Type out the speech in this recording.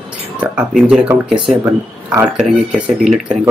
तो आप user account कैसे ऐड करेंगे, कैसे डिलीट करेंगे।